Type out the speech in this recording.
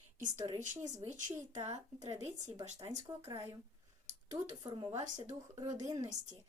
Історичні звичаї та традиції Баштанського краю. Тут формувався дух родинності.